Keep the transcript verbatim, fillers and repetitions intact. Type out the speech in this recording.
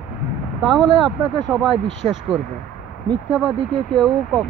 তাহলে আপনাকে সবাই বিশ্বাস করবে। মিথ্যাবাদীকে কেউ।